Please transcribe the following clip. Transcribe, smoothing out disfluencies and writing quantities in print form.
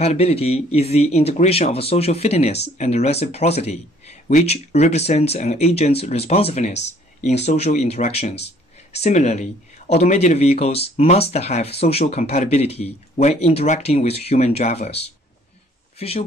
Compatibility is the integration of social fitness and reciprocity, which represents an agent's responsiveness in social interactions. Similarly, automated vehicles must have social compatibility when interacting with human drivers. Facial.